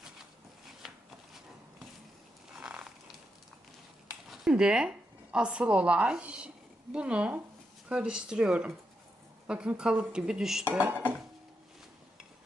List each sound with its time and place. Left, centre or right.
2.6 s a sound: centre
4.3 s a woman's voice: centre
10.7 s speech: centre